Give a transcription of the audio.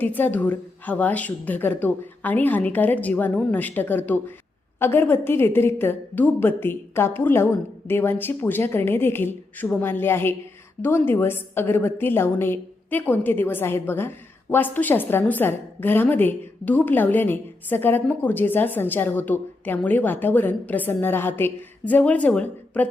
तिचा धूर हवा शुद्ध करतो आणि हानिकारक जीवाणू नष्ट करतो. अगरबत्ती व्यतिरिक्त धूपबत्ती, कापूर लावून देवांची पूजा करणे देखील शुभ मानले आहे. 2 दिवस अगरबत्ती लावू नये. ते कोणते दिवस आहेत बघा. वास्तुशास्त्रानुसार घरामध्ये धूप लावल्याने सकारात्मक ऊर्जेचा संचार होतो, त्यामुळे वातावरण प्रसन्न राहते. जवळजवळ.